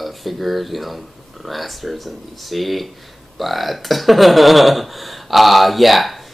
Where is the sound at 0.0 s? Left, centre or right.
Centre.